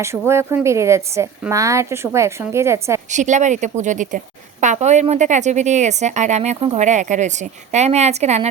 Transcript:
শুভ এখন বেরিয়ে যাচ্ছে, মা আর শুভ একসঙ্গেই যাচ্ছে শীতলা বাড়িতে পুজো দিতে। পাপাও এর মধ্যে কাজে বেরিয়ে গেছে, আর আমি এখন ঘরে একা রয়েছি। তাই আমি আজকে রান্না।